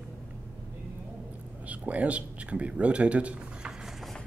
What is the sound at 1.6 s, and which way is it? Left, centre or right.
Speech, right.